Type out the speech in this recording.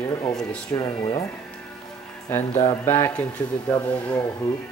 Here over the steering wheel and back into the double roll hoop.